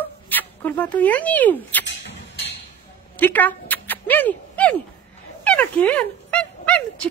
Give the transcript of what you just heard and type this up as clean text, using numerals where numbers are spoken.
Culpa tu vieni. Tica, vieni, vieni. Ven aquí, ven, ven, ven.